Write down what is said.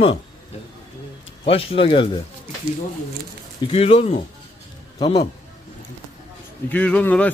Mı? Kaç lira geldi? 210 lira. 210 mu? Tamam. 210 lira.